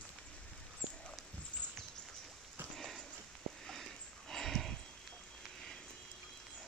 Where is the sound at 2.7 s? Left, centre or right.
Centre.